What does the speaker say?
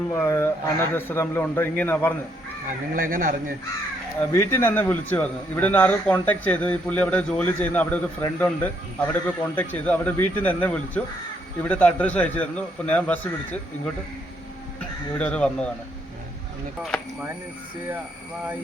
അനാഥാശ്രമത്തിലുണ്ട് ഇങ്ങനെ പറഞ്ഞു. നിങ്ങളെങ്ങനെ അറിഞ്ഞ്? വീട്ടിൽ നിന്ന് വിളിച്ചു പറഞ്ഞു. ഇവിടെ നിന്ന് ആരോ കോൺടാക്ട് ചെയ്തു. ഈ പുള്ളി അവിടെ ജോലി ചെയ്യുന്ന അവിടെ ഒരു ഫ്രണ്ട് ഉണ്ട്, അവിടെ പോയി കോൺടാക്ട് ചെയ്തു. അവിടെ വീട്ടിൽ നിന്ന് എന്നെ വിളിച്ചു, ഇവിടുത്തെ അഡ്രസ്സ് അയച്ചു തന്നു. അപ്പോൾ ഞാൻ ബസ് പിടിച്ച് ഇങ്ങോട്ട് ഇവിടെ വരെ വന്നതാണ്. മാനസികമായി.